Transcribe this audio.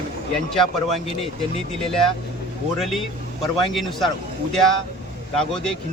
यांच्या परवानगीने त्यांनी दिलेल्या ओरली परवानगीनुसार उद्या गागोदे.